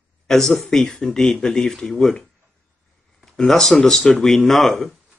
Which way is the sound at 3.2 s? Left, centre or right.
Centre.